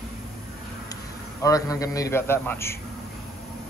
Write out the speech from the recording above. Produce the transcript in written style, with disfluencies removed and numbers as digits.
I reckon I'm going to need about that much.